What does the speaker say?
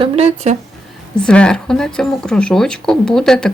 Знадобляться. Зверху на цьому кружочку буде